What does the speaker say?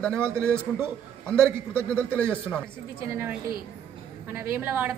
ధన్యవాదాలు తెలియజేసుకుంటూ అందరికీ కృతజ్ఞతలు తెలియజేస్తున్నాను. ప్రసిద్ధి చెందినటువంటి మన వేములవాడ.